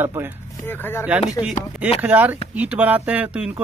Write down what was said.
रुपये, यानी कि 1000 ईंट बनाते हैं तो इनको।